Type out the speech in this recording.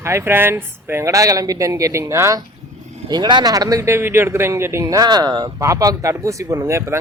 Hi friends, இப்போ எங்கடா கிளம்பிட்டேன்னு கேட்டிங்கன்னா, எங்கடா நடந்துக்கிட்டே வீடியோ எடுக்கிறேன்னு கேட்டிங்கன்னா, பாப்பாவுக்கு தடுப்பூசி பண்ணுங்க. இப்போ தான்.